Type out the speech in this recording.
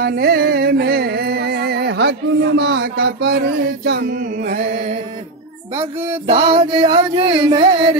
में हकनुमा का परचम है। बगदाद अजमेर।